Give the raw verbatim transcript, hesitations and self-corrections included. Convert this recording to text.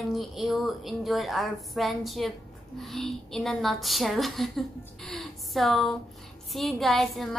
You enjoyed our friendship in a nutshell. So, see you guys in my